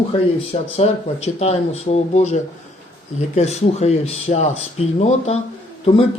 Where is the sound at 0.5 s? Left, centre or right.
Left.